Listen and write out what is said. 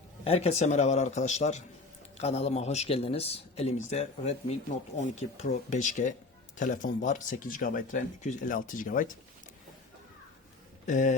Herkese merhaba arkadaşlar. Kanalıma hoş geldiniz. Elimizde Redmi Note 12 Pro 5G telefon var. 8 GB RAM, 256 GB.